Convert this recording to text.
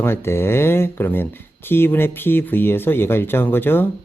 할 때 그러면 T분의 PV에서 얘가 일정한 거죠.